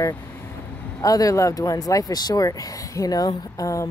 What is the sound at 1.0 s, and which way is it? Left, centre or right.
Speech, left.